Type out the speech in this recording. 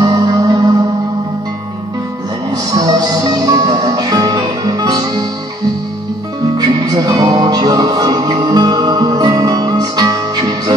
Then you sow seed and dreams, dreams that hold your feelings, dreams that